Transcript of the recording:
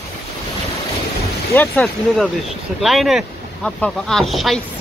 Jetzt hat's mich nicht erwischt. Der kleine Abfahrer. Ah, scheiße.